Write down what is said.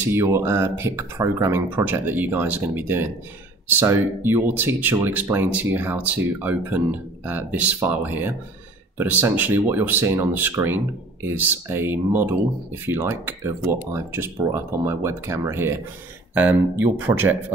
To your PIC programming project that you guys are going to be doing. So your teacher will explain to you how to open this file here, but essentially what you're seeing on the screen is a model, if you like, of what I've just brought up on my web camera here. Your project